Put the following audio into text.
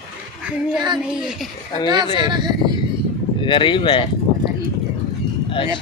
अमीर नहीं है। अमीर नहीं, गरीब है। अच्छा।